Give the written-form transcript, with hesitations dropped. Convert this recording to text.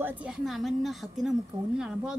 دلوقتي إحنا عملنا حطينا مكونين على بعض.